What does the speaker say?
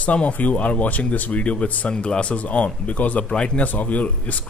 Some of you are watching this video with sunglasses on because the brightness of your